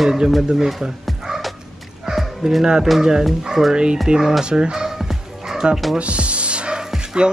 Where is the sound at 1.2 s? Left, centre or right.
Centre.